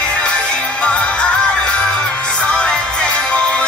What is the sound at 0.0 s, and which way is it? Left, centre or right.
Music, centre.